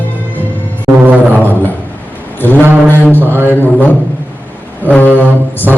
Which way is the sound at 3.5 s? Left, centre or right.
Left.